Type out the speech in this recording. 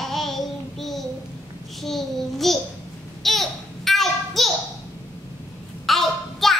A B C D E I G. I.